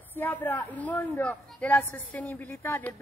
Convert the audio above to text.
Si apra il mondo della sostenibilità del